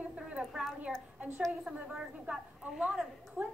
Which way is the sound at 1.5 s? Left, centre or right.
Centre.